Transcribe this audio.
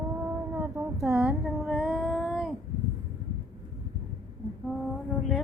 น่าสงสารจังเลย โอ้โหดูเล็บ